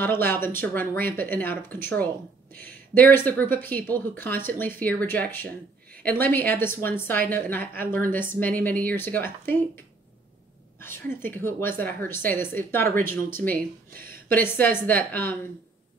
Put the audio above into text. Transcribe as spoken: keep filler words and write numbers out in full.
Allow them to run rampant and out of control. There is the group of people who constantly fear rejection. And let me add this one side note, and I, I learned this many, many years ago. I think, I was trying to think of who it was that I heard say this. It's not original to me, but it says that um,